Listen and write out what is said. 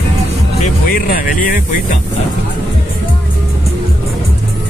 அப்படியே போயிடுறான், வெளியவே போயிட்டான்.